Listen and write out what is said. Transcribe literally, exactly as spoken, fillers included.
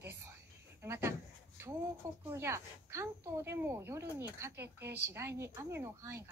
です。また東北や関東でも夜にかけて次第に雨の範囲が。